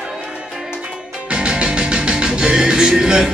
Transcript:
Baby, let